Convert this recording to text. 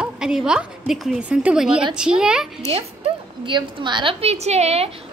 अरे वाह, डेकोरेशन तो बड़ी अच्छी है। गिफ्ट तुम्हारा पीछे है।